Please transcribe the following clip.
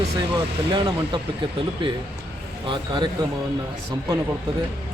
ವೀರಶೈವ ಕಲ್ಯಾಣ ಮಂಟಪಕ್ಕೆ ತಲುಪಿ ಆ ಕಾರ್ಯಕ್ರಮವನ್ನು ಸಂಪನ್ನಗೊಳ್ತದೆ.